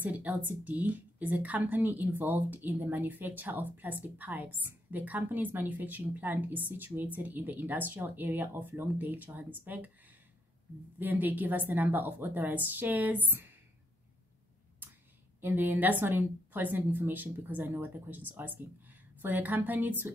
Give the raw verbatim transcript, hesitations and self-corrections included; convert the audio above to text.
Limited Ltd is a company involved in the manufacture of plastic pipes. The company's manufacturing plant is situated in the industrial area of Longdale, Johannesburg. Then they give us the number of authorized shares. And then that's not important information because I know what the question is asking. For the company to